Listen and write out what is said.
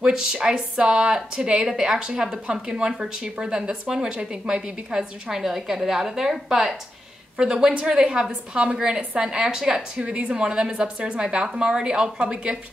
which I saw today that they actually have the pumpkin one for cheaper than this one, which I think might be because they're trying to like get it out of there. But for the winter, they have this pomegranate scent. I actually got two of these and one of them is upstairs in my bathroom already. I'll probably gift